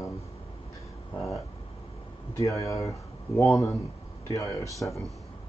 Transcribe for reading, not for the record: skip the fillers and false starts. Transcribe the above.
DIO1 and DIO7.